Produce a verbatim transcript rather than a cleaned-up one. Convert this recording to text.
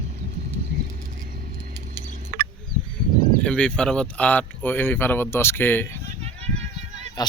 MV Parabat আট ও MV Parabat দশকে।